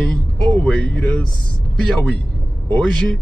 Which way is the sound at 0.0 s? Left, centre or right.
Left.